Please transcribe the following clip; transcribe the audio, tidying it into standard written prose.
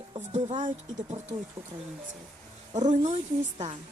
Вбивають і депортують українців, руйнують міста.